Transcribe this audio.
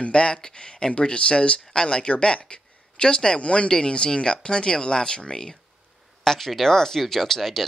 Back, and Bridget says, "I like your back." Just that one dating scene got plenty of laughs from me. Actually, there are a few jokes that I did.